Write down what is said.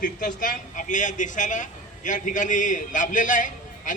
तीर्थस्थान आपल्या या देशाला या ठिकाणी लाभलेलं आहे. आणि